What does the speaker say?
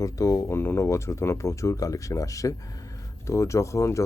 তো অন্য অন্য বছর তো প্রচুর কালেকশন আসছে। তো যখন।